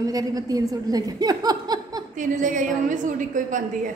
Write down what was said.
Mummy कह रही मैं 3 सूट लेके आई हूँ, 3 लेके आई हूँ मम्मी, सूट इको ही पांदी है।